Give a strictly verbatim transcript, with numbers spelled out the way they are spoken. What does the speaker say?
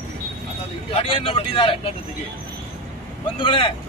ತಡೆಯನ್ನು ಒಡ್ಡಿದ್ದಾರೆ. ಬಂಧುಗಳೇ.